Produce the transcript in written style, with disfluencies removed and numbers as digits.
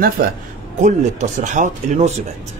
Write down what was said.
نفى كل التصريحات اللي نسبت.